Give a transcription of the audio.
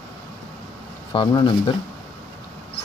Formula number.